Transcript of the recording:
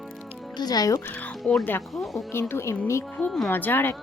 তো যাই হোক, ওর দেখো ও কিন্তু এমনি খুব মজার।